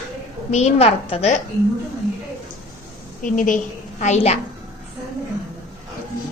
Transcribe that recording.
മീൻ വറുത്തത്, പിന്നെ ഇതേ അയില.